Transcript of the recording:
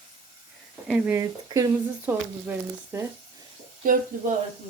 Evet, kırmızı toz biberimizi de dörtlü baharatımızı.